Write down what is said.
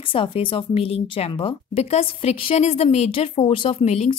Surface of milling chamber, because friction is the major force of milling.